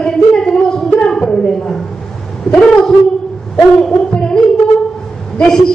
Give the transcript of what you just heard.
Argentina tenemos un gran problema. Tenemos un peronismo.